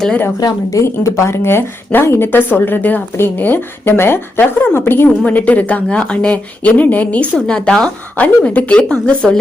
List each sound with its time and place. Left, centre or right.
0.7 s a woman's voice: left
5.0 s a woman's voice: left